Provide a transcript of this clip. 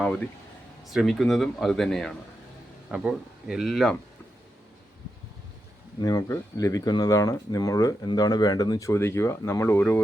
ശ്രമിക്കുന്നതും അതുതന്നെയാണ്. അപ്പോൾ എല്ലാം നിങ്ങൾക്ക് ലഭിക്കുന്നതാണ്. നമ്മൾ എന്താണ് വേണ്ടതെന്ന് ചോദിക്കുക. നമ്മൾ ഓരോ.